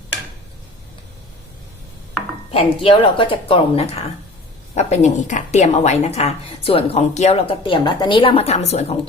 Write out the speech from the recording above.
แผ่นเกี๊ยวเราก็จะกลมนะคะ ก็เป็นอย่างนี้ค่ะ เตรียมเอาไว้นะคะ ส่วนของเกี๊ยวเราก็เตรียมแล้ว ตอนนี้เรามาทำส่วนของ